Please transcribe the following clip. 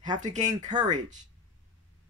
Have to gain courage.